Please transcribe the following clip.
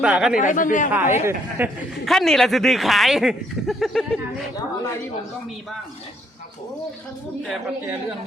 ตาคันนี้แหละสิถือขาย คันนี้แหละสิถือขาย แล้วอะไรที่ผมต้องมีบ้าง แต่ปัจจัยเรื่อง